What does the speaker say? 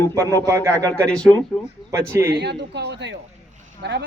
ઉપરનો પગ આગળ કરીશું. પછી દુખાવો થયો, બરાબર.